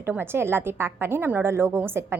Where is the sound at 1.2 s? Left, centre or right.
Right.